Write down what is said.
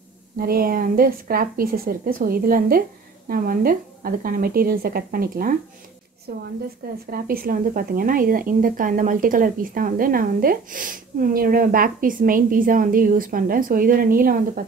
நிறைய வந்து scrap pieces இருக்குது. ஸோ இதில் வந்து நான் வந்து அதுக்கான மெட்டீரியல்ஸை கட் பண்ணிக்கலாம். ஸோ அந்த ஸ்க்ராப் பீஸில் வந்து பார்த்திங்கன்னா இது இந்த multi colour piece தான் வந்து நான் வந்து என்னோடய back piece main பீஸாக வந்து யூஸ் பண்ணுறேன். ஸோ இதோட நீளம் வந்து